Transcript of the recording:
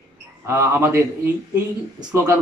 আমাদের এই স্লোগান।